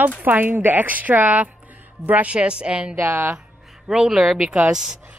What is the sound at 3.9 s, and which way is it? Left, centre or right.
Speech, centre.